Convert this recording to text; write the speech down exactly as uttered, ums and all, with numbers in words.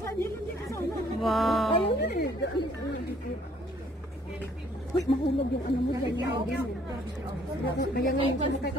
Wow. Uy, mahulog yung ano mo dyan. Kaya nga yung sumakay.